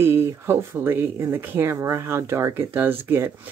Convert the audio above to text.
Hopefully in the camera how dark it does get.